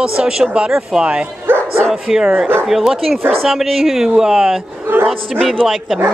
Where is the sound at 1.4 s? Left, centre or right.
Right.